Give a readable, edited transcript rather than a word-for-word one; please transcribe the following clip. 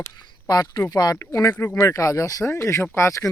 Part two part অনেক রকমের কাজ আছে। এইসব কাজ কিন্তু।